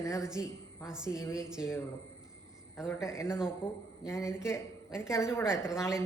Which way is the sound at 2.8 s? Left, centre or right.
Centre.